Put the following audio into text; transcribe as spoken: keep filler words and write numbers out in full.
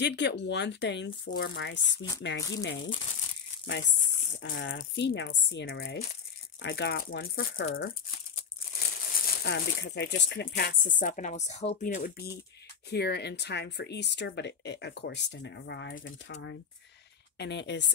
Did get one thing for my sweet Maggie May, my uh, female Ciena Ray. I got one for her um, because I just couldn't pass this up, and I was hoping it would be here in time for Easter, but it, it of course didn't arrive in time. And it is